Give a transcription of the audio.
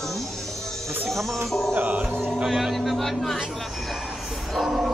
Das ist die Kamera? Ja, das ist die Kamera. Ja, wir wollten nur.